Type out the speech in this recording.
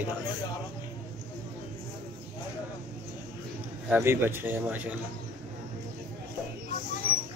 Heavy बछड़े हैं माशाअल्लाह।